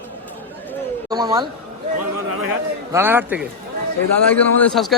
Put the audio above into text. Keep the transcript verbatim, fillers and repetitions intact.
তোমার মাল রানাঘাট থেকে। এই দাদা একজন আমাদের সাবস্ক্রাইব।